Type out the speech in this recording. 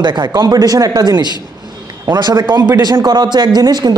দেখায়। কম্পিটিশন একটা জিনিস, ওনার সাথে কম্পিটিশন করা হচ্ছে এক জিনিস, কিন্তু।